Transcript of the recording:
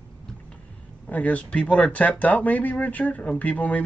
I guess people are tapped out, maybe, Richard. People maybe.